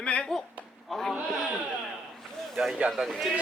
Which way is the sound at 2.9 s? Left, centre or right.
Centre.